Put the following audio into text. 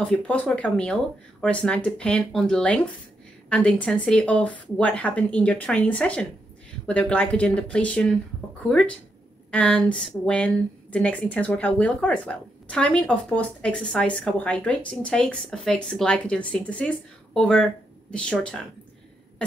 Of your post-workout meal or a snack depend on the length and the intensity of what happened in your training session, whether glycogen depletion occurred and when the next intense workout will occur as well. Timing of post-exercise carbohydrate intakes affects glycogen synthesis over the short term.